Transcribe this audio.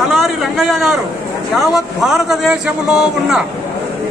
తలారి రంగయ్య గారు యావత్ భారతదేశంలో ఉన్న